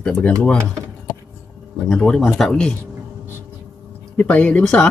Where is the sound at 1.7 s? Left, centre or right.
Centre.